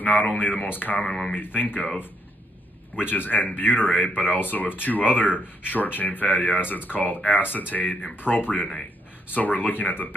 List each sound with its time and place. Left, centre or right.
0.0 s speech: left
1.0 s speech: centre
1.3 s speech: left
3.0 s speech: left